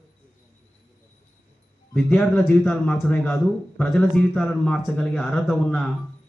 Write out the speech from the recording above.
విద్యార్థుల జీవితాలను మార్చడమే కాదు, ప్రజల జీవితాలను మార్చగలిగే అర్హత ఉన్న.